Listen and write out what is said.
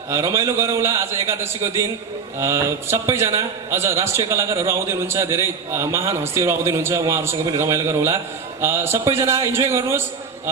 रमाइलो गरौँला। आज एकादशीको दिन सबैजना अझ राष्ट्रिय कलाकारहरू आउँदै हुनुहुन्छ, धेरै महान हस्तीहरू आउँदै हुनुहुन्छ, उहाँहरूसँग पनि रमाइलो गरौँला। सबैजना इन्जोय गर्नुहोस्।